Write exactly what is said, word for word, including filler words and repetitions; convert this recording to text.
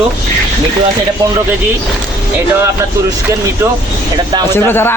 Me too আছে, এটা পনেরো কেজি। এটাও আপনার তুরস্কের মিটু, এটার দাম আচ্ছা, এগুলো যারা।